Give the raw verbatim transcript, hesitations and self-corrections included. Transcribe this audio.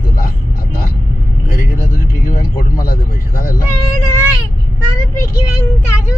तुला आता घरी गेल्या तुझी पिगी बँक फोडून मला दे पैसे, चालेल ना? नाही, माझं पिगी बँक चालू.